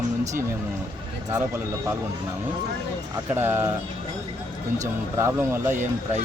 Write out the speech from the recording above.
నుంచి మేము నాలుగుపల్లిలో పాల్గొంటున్నాము. అక్కడ కొంచెం ప్రాబ్లం వల్ల ఏం ప్రైజ్.